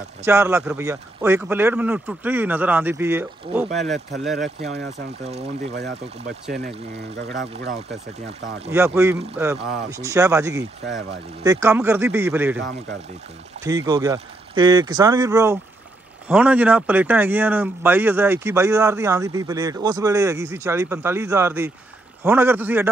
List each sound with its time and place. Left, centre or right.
0.2 s speech: centre
5.6 s speech: right
7.2 s speech: right
8.7 s speech: centre
10.8 s speech: right
11.4 s speech: centre
13.7 s speech: centre